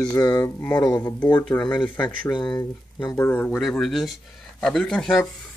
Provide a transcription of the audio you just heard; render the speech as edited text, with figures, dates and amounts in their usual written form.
Is a model of a board or a manufacturing number or whatever it is. But you can have